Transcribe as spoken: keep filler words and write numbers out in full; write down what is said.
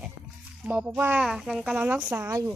หมอบอกว่ากำลังรักษาอยู่